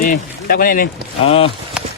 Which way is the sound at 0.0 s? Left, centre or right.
Left.